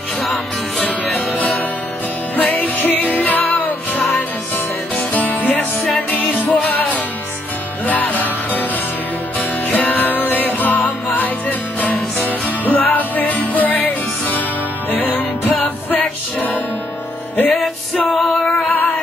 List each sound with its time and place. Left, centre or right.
0.2 s music: centre
2.3 s music: left
5.6 s music: centre
6.0 s music: left
7.8 s music: left
9.7 s music: left
17.5 s music: centre